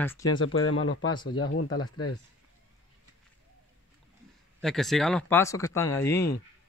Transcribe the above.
¿Quién se puede más los pasos? Ya junta las tres. Es que sigan los pasos que están ahí.